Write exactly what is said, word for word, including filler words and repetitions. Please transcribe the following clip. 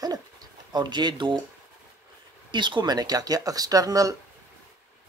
है ना, और ये दो, इसको मैंने क्या किया, एक्सटर्नल।